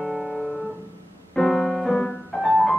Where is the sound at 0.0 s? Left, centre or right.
Centre.